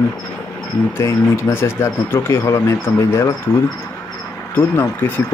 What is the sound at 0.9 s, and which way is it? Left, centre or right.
Speech, left.